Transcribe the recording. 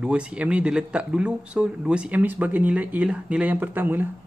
2 cm ni dia letak dulu. So 2 cm ni sebagai nilai A lah, nilai yang pertama lah.